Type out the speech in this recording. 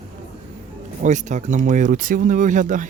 Ось так на моїй руці вони виглядають.